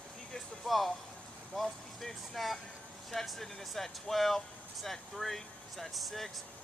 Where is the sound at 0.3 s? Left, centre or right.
Centre.